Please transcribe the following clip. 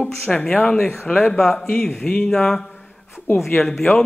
Przemiany chleba i wina w uwielbionym.